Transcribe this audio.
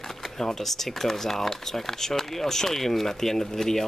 And I'll just take those out so I can show you. I'll show you them at the end of the video.